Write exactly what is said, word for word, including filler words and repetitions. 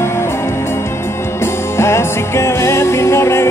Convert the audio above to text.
Así que vete y no regreses.